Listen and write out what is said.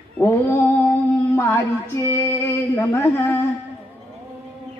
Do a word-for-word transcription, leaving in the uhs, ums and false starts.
ઓમ મારીચે નમઃ.